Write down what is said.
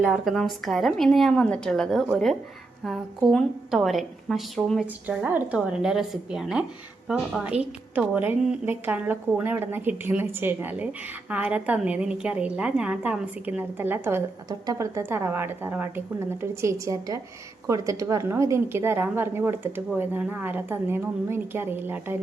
എല്ലാവർക്കും നമസ്കാരം. ഇന്ന് ഞാൻ വന്നിട്ടുള്ളത് ഒരു കൂൺ തോരൻ, മഷ്റൂം വെച്ചിട്ടുള്ള ഒരു തോരന്റെ റെസിപ്പിയാണ്. അപ്പോൾ ഈ തോരൻ വെക്കാനുള്ള കൂൺ എവിടെ നിന്നാണ് കിട്ടിയെന്ന് വെച്ച് കഴിഞ്ഞാൽ ആരാ തന്നേന്ന് എനിക്കറിയില്ല. ഞാൻ താമസിക്കുന്നിടത്തല്ല, തൊട്ടപ്പുറത്തെ തറവാട്ടിൽ കൊണ്ടുവന്നിട്ടൊരു ചേച്ചിയായിട്ട് കൊടുത്തിട്ട് പറഞ്ഞു ഇതെനിക്ക് തരാൻ പറഞ്ഞ് കൊടുത്തിട്ട് പോയതാണ്. ആരാ തന്നേന്നൊന്നും എനിക്കറിയില്ല കേട്ടോ.